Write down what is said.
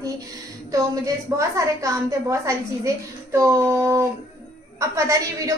थी, तो मुझे बहुत सारे काम थे, बहुत सारी चीज़ें। तो अब पता नहीं वीडियो।